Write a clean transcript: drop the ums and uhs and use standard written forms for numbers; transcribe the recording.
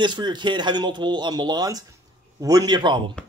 This for your kid, having multiple Mulans, wouldn't be a problem.